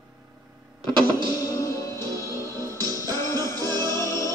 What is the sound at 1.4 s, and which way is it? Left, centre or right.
Music, left.